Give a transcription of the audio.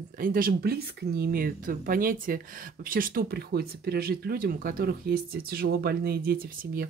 Они даже близко не имеют понятия вообще, что приходится пережить людям, у которых есть тяжело больные дети в семье.